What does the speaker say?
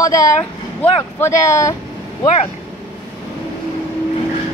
The work, for the work.